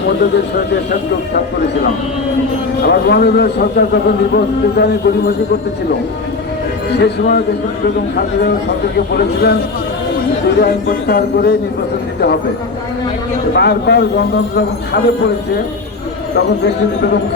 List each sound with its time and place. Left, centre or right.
2.8 s a man's voice: left
6.9 s a man's voice: left
10.6 s a man's voice: left
13.5 s a man's voice: left
16.3 s a man's voice: left